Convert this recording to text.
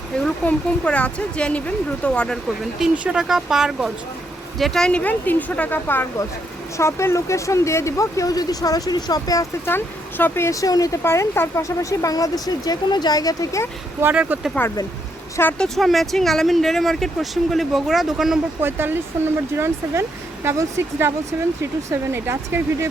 এগুলো কম কম করে আছে, যে নেবেন দ্রুত অর্ডার করবেন। 300 টাকা পার গজ, যেটাই নেবেন 300 টাকা পার গজ। শপের লোকেশন দিয়ে দিব, কেউ যদি সরাসরি শপে আসতে চান শপে এসেও নিতে পারেন। তার পাশাপাশি বাংলাদেশের যে কোনো জায়গা থেকে অর্ডার করতে পারবেন। সার্থ ছোঁয়া ম্যাচিং, আলামিন রেলওয়ে মার্কেট, পশ্চিমগলি, বগুড়া, দোকান নম্বর 45, ফোন নম্বর 01766773278। আজকের ভিডিও।